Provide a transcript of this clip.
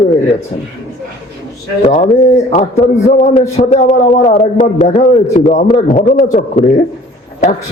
হয়ে গেছেন। তো আমি আখতারুজ্জামানের সাথে আবার আমার আরেকবার দেখা হয়েছিল। আমরা ঘটনাচক্রে এক